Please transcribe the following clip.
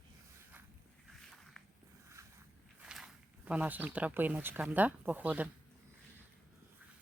По нашим тропиночкам, да, походимо.